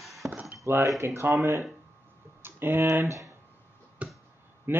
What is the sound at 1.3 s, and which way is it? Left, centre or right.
Speech, right.